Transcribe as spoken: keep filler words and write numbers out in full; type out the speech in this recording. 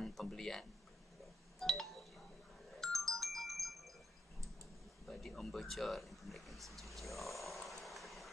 Pembelian. Body om bocor yang pemilikan mesin cuci. Oh.